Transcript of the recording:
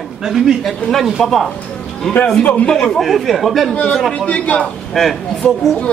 Nabimi. Nani papa? Mbongo. Problème toza na problème. Il faut.